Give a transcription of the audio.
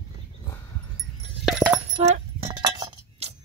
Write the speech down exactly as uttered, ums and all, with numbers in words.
But.